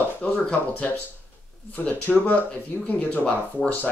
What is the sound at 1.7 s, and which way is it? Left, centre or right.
Speech, left.